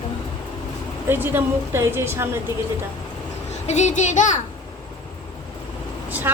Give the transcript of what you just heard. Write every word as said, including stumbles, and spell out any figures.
এই যেটা মুখটা, এই যে সামনের দিকে যেটা। এই যে এটা।